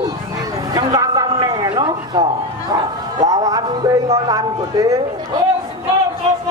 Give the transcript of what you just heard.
Yang gagam neno. Lawan bengonan gede.